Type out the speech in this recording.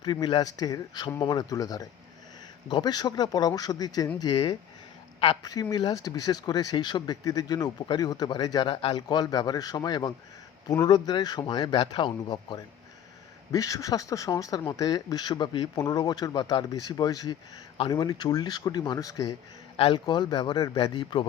অ্যাপ্রিমিলাস্টের সম্ভাবনা তুলে ধরে। গবেষকরা পরামর্শ দিচ্ছেন যে অ্যাপ্রিমিলাস্ট বিশেষ করে সেই সব ব্যক্তিদের জন্য উপকারী হতে পারে যারা অ্যালকোহল ব্যবহারের সময় এবং পুনরুদ্ধারের সময় ব্যথা অনুভব করেন। বিশ্ব স্বাস্থ্য সংস্থার মতে বিশ্বব্যাপী 15 বছর বা তার বেশি বয়সী আনুমানিক 40 কোটি মানুষকে অ্যালকোহল ব্যবহারের ব্যাধি প্রভাব।